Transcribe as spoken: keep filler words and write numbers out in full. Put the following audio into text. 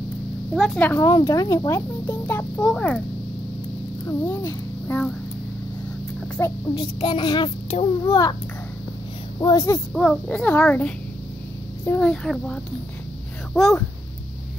We left it at home. Darn it, why did we think that for? Oh man, well, looks like we're just gonna have to walk. Whoa, is this, whoa, this is hard. This is really hard walking. Whoa.